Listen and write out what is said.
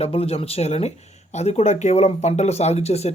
డబ్బులు జమ చేయాలని, అది కూడా కేవలం పంటలు సాగు చేసే.